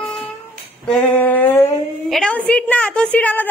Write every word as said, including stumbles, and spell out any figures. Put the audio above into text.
এটা ও সিট না, তোর সিট আলাদা।